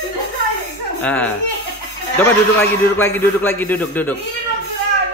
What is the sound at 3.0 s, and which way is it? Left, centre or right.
A man's voice, centre.